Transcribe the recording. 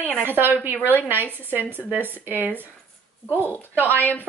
And I thought it would be really nice since this is gold. So I am